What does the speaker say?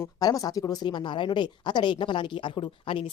పరమ సాత్వికుడు శ్రీమన్నారాయణుడే, అతడే యజ్ఞఫలానికి అర్హుడు అని.